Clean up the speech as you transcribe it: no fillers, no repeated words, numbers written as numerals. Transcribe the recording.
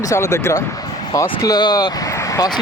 చాలా దగ్గర. హాస్టల్.